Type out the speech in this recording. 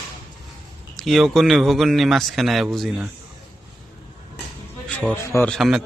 কি ওকন্নি ভোগন্নি মাঝখানে বুঝি না। সর সর সামনে।